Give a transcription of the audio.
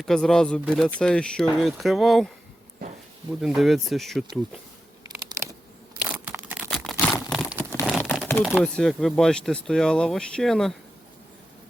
Зразу біля цієї, що відкривав. Будемо дивитися, що тут. Тут ось, як ви бачите, стояла вощина.